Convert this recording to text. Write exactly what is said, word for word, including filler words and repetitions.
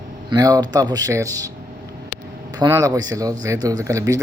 Mayor তাপসের phone আলাপ হয়েছিল, যেহেতু কালে বিশ।